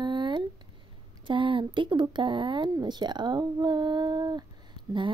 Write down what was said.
Cantik bukan? Masya Allah. Nah,